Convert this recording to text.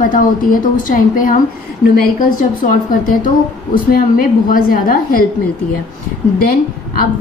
पता होती है तो उस टाइम पे हम न्यूमेरिकल्स जब सॉल्व करते हैं तो उसमें हमें बहुत ज़्यादा हेल्प मिलती है। Then अब।